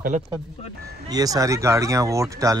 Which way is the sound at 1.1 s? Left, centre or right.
Centre.